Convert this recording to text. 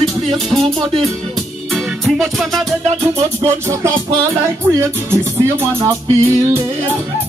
The place too muddy. Too much man a dead and too much gunshot a fall like rain. We still wanna feel it.